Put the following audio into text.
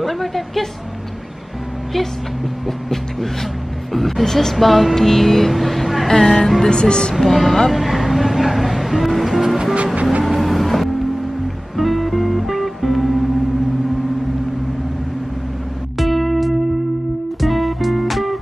One more time, kiss. Kiss. This is Balti and this is Bob.